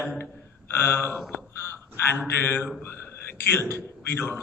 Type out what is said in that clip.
And killed. We don't know.